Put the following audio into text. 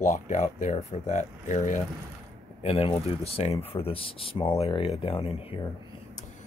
Blocked out there for that area. And then we'll do the same for this small area down in here.